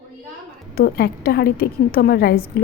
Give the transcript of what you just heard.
তো একটা হাঁড়িতে কিন্তু আমার রাইসগুলো।